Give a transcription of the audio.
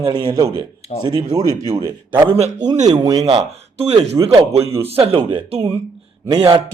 ငလျင်လှုပ်တယ်စေတီပုထိုးတွေပြိုတယ်ဒါပေမဲ့ဦးနေဝင်းကသူ့ရဲ့ရွေးကောက်ပွဲကြီးကိုဆက်လုပ်တယ်သူနေရာ။